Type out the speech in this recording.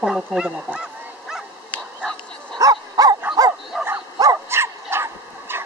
On the table like that.